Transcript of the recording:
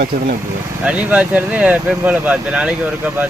தண்ணி பாய்ச்சறது எப்பயும் போல் 10 நாளைக்கு ஒருக்கா.